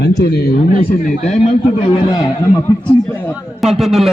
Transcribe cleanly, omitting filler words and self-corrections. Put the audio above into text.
ಅಂಚೆನೆ ಉಮೇಶನೆ ದಯಮಲ್ತದ ಇವರ ನಮ್ಮ ಪಿಚ್ಚಿ ಮಲ್ತೊಂದುಲ್ಲ.